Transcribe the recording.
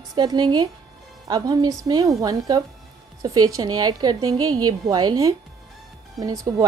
कर लेंगे। अब हम इसमें 1 कप सफ़ेद चने ऐड कर देंगे। ये बॉयल हैं, मैंने इसको।